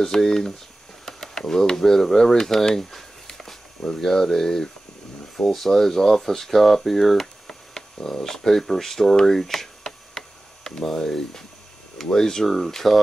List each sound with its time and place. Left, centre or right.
0.0 s speech: centre
3.8 s speech: left; by 7.2 s centre
7.4 s a sound: centre
8.2 s speech: centre
9.4 s tick-tock: centre
11.1 s speech: centre